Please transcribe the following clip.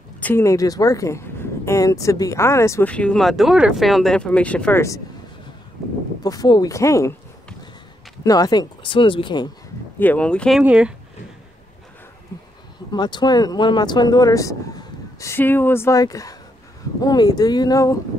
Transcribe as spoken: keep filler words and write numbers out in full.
Teenagers working. And to be honest with you, my daughter found the information first before we came. No, I think as soon as we came. Yeah, when we came here, my twin, one of my twin daughters, she was like, Umi, do you know?